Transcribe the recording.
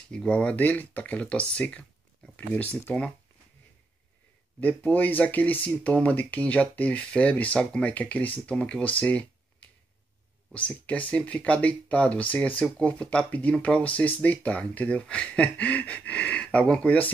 Igual a dele, tá aquela tosse seca, é o primeiro sintoma. Depois aquele sintoma de quem já teve febre, sabe como é que é aquele sintoma que você quer sempre ficar deitado, seu corpo tá pedindo para você se deitar, entendeu? Alguma coisa assim.